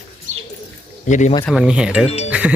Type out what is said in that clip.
อย่าดีมากถ้ามันมีแห่เด้อ